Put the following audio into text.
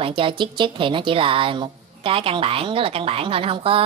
Bạn chơi chick chick thì nó chỉ là một cái căn bản, rất là căn bản thôi, nó không có.